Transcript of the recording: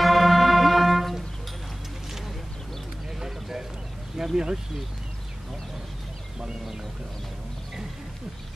Ja, mir.